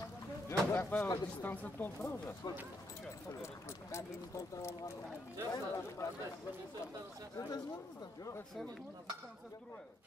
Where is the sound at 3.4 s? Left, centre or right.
Left.